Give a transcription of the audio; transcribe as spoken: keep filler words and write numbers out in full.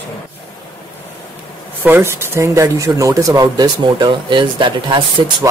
First thing that you should notice about this motor is that it has six